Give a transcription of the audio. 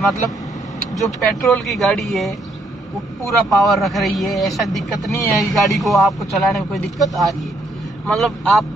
मतलब जो पेट्रोल की गाड़ी है वो पूरा पावर रख रही है, ऐसा दिक्कत नहीं है कि गाड़ी को आपको चलाने में कोई दिक्कत आ रही है। मतलब आप।